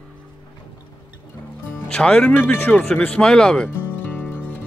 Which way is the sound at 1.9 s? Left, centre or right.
Centre.